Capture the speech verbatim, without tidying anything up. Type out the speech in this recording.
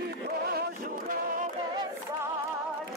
Božu.